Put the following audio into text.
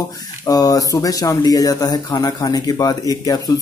सुबह शाम लिया जाता है, खाना खाने के बाद एक कैप्सूल।